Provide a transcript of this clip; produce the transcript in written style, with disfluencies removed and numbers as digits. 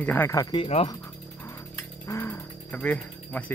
Jalan kaki, no. Tapi masih.